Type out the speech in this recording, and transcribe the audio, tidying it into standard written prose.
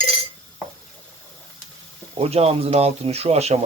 Ocağımızın altını şu aşamada